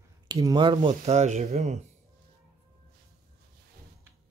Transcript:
Que marmotagem, viu, meu?